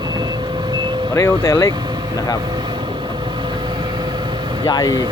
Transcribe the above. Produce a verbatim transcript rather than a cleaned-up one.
เร็วแต่เล็กนะครับ ใหญ่